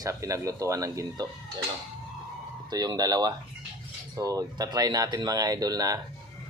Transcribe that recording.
Sa pinaglutuan ng ginto. Yan o. Ito yung dalawa. So, itatry natin, mga idol, na.